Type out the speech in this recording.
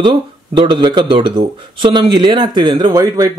ದೊಡ್ಡದು ಬೇಕಾ ದೊಡ್ಡದು. ಸೊ ನಮ್ಗೆ ಇಲ್ಲಿ ಏನಾಗ್ತಿದೆ ಅಂದ್ರೆ ವೈಟ್ ವೈಟ್.